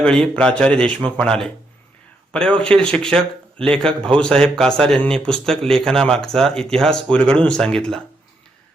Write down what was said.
यावेळी प्राचार्य देशमुख म्हणाले. प्रयोगशील शिक्षक लेखक भाऊसाहेब कासार यांनी पुस्तक लेखनामागचा इतिहास उलगडून सांगितला.